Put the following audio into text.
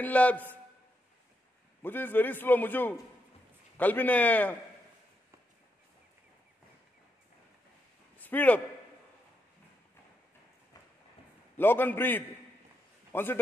Laps. Muju is very slow, Muju. कल भी नहीं आया. Speed up. Lock and breathe. Once you